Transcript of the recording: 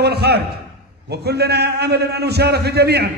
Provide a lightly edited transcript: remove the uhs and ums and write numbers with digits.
والخارج، وكلنا أمل أن نشارك جميعا.